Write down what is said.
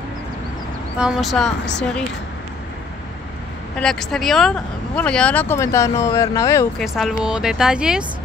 Vamos a seguir. El exterior, bueno, ya lo ha comentado el nuevo Bernabéu, que salvo detalles,